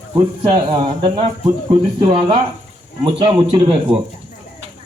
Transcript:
ಅದನ್ನ ಕುದಿಸುವಾಗ ಮುಚ್ಚಿರಬೇಕು.